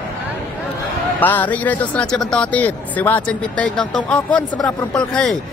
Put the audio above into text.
បាទរីករាយទស្សនាជាបន្តទៀតសេវាចេញពីតេងដងតុងអរគុណសម្រាប់ 7K។